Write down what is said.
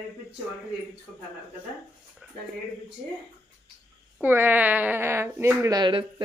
ఏడిపించి వంట చేయించుకుంటున్నారు కదా, నన్ను ఏడిపించి. నేను కూడా ఆడేస్తాను.